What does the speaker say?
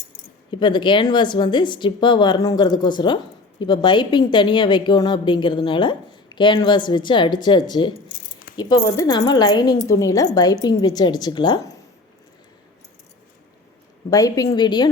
இப்போ இந்த கேன்வாஸ் வந்து ஸ்ட்ரிப்பாக வரணுங்கிறதுக்கோசரம் இப்போ பைப்பிங் தனியாக வைக்கணும் அப்படிங்கிறதுனால கேன்வாஸ் வச்சு அடித்தாச்சு. இப்போ வந்து நாம் லைனிங் துணியில் பைப்பிங் வச்சு அடிச்சுக்கலாம். Piping video.